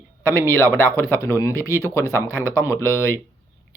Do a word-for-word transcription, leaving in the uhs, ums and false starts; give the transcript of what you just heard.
ถ้าไม่มีเหล่าบรรดาคนสนับสนุนพี่ๆทุกคนสำคัญก็ต้องหมดเลย